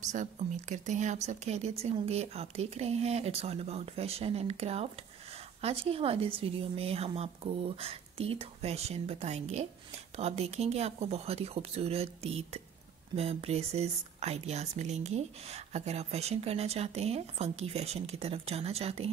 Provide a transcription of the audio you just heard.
सब उम्मीद करते हैं आप सब खैरियत से होंगे। आप देख रहे हैं it's all about fashion and craft। आज की हमारे इस वीडियो में हम आपको टीथ फैशन बताएंगे। तो आप देखेंगे आपको बहुत ही खूबसूरत teeth braces ideas मिलेंगे। अगर आप फैशन करना चाहते हैं, फंकी फैशन की तरफ जाना चाहते हैं।